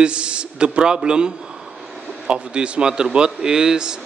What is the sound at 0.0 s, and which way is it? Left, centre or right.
A man's voice, right.